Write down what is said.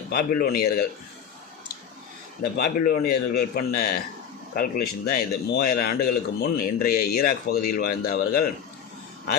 பாபிலோனியர்கள். இந்த பாபிலோனியர்கள் பண்ண கால்குலேஷன் தான் இது. 3000 ஆண்டுகளுக்கு முன் இன்றைய ஈராக் பகுதியில் வாழ்ந்த அவர்கள்.